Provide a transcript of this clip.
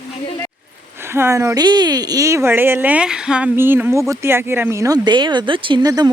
ನೋಡಿ, ಈ ಹೊಳೆಯಲ್ಲೇ ಆ ಮೀನು, ಮೂಗುತಿ ಹಾಕಿರೋ ಮೀನು, ದೇವ್ರದ್ದು ಚಿನ್ನದ.